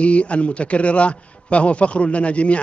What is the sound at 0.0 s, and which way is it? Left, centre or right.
A man's voice, left.